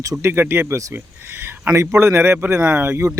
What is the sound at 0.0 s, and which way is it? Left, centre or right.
Speech, right.